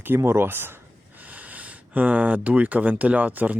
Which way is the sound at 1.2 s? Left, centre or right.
Right.